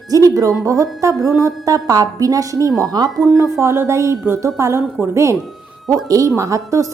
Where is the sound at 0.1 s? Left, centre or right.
Right.